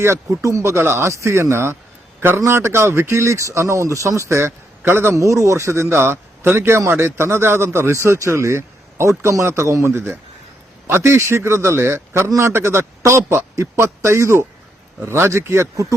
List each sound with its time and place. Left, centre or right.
0.0 s a man's voice: right
5.1 s speech: right